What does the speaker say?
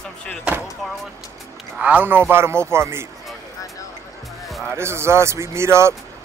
Some shit, it's a Mopar one? I don't know about a Mopar meet. This is us. We meet up.